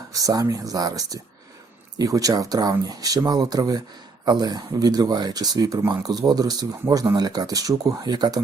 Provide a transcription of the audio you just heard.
В самі зарості. І хоча в травні ще мало трави, але, відриваючи свою приманку з водоростів, можна налякати щуку, яка там.